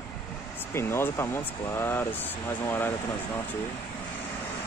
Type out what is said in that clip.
Espinosa para Montes Claros, mais um horário da Transnorte aí.